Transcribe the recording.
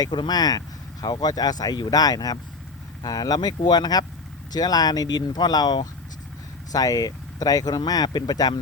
โคเดอร์มาเขาก็จะอาศัยอยู่ได้นะครับ เราไม่กลัวนะครับ เชื้อราในดินเพราะเรา ใส่ไตรโคเดอร์มาเป็นประจำ